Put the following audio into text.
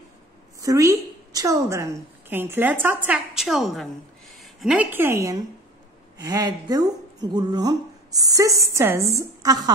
Three children، كاين ثلاثة تاع children. هنا كاين هادو نقول لهم sisters.